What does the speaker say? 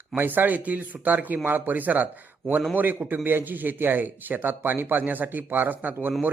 म्हैसाळ येथील सुतारकी माळ परिसरात वनमोरे कुटुंबियांची शेती आहे. शेतात पाणी पाजण्यासाठी पारसनाथ वनमोरे.